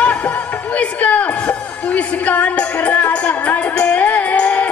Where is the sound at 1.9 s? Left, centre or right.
Left.